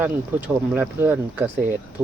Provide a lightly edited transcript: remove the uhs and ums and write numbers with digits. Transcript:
ท่านผู้ชมและเพื่อนเกษตร